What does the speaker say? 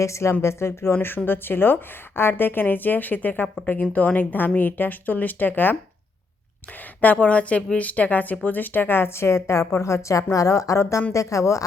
দেখছিলাম ব্রেসলেটগুলো অনেক সুন্দর ছিল। আর দেখেন এই যে শীতের কাপড়টা কিন্তু অনেক দামি, এটা 40 টাকা। তারপর হচ্ছে 20 টাকা আছে, 25 টাকা আছে। তারপর হচ্ছে আপনার আরও দাম দেখাবো।